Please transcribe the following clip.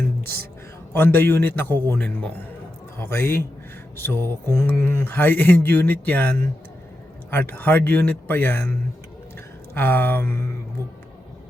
On the unit na kukunin mo. Okay? So, kung high-end unit yan, at hard unit pa yan,